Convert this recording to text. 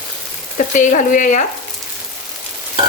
तर ते घालूया यात.